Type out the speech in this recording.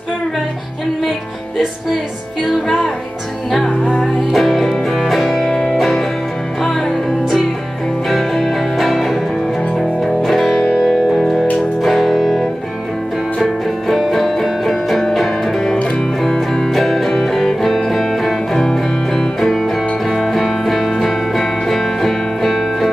And make this place feel right tonight. 1, 2, 3, 4.